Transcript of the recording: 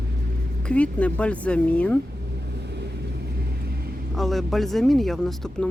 Квітне бальзамін. Але бальзамін я в наступному